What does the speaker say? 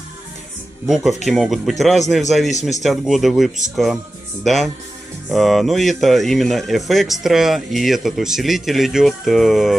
Буковки могут быть разные в зависимости от года выпуска, да. Но это именно F-Extra, и этот усилитель идет.